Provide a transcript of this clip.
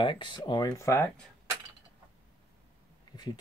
Are in fact, if you